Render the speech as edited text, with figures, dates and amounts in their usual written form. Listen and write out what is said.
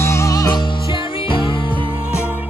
Carry on.